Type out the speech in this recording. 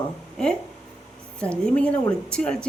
സലീം ഇങ്ങനെ ഒളിച്ച് കളിച്ച്.